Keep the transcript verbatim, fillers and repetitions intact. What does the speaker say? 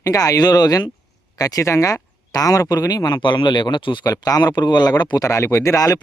ఇంకా ఐదో రోజున ఖచ్చితంగా తామర పురుగుని మనం పొలంలో లేకుండా చూసుకోవాలి. తామర పురుగు వల్ల కూడా పూత రాలిపోద్ది. రాలి.